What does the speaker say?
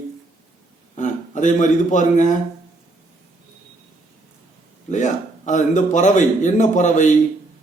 அதே மாதிரி இது பாருங்க இல்லையா? இந்த பறவை என்ன பறவை?